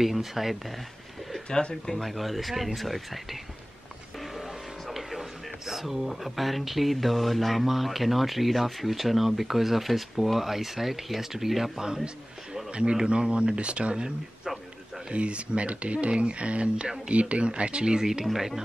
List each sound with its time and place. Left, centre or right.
0.0 s speech: centre
1.5 s speech: left
1.9 s speech: centre
2.1 s speech: centre
4.4 s a sound: centre
5.7 s speech: centre
11.8 s speech: centre
13.1 s speech: right
18.2 s speech: centre